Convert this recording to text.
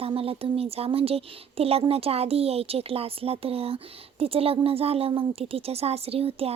आम्हाला, तुम्ही जा. म्हणजे ते लग्नाच्या आधी यायचे क्लासला. तर तिचं लग्न झालं, मग ती तिच्या सासरी होती.